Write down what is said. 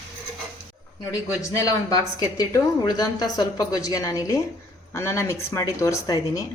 ನೋಡಿ, ಗೊಜ್ಜನ್ನೆಲ್ಲ ಒಂದು ಬಾಕ್ಸ್ ಕೆತ್ತಿಟ್ಟು ಉಳಿದಂಥ ಸ್ವಲ್ಪ ಗೊಜ್ಜಿಗೆ ನಾನಿಲ್ಲಿ ಅನ್ನನ ಮಿಕ್ಸ್ ಮಾಡಿ ತೋರಿಸ್ತಾ ಇದ್ದೀನಿ.